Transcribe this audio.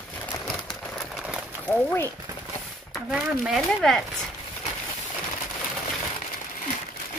Grove en. Og hvad har Malle valgt?